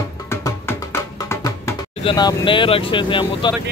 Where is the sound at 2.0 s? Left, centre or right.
Centre.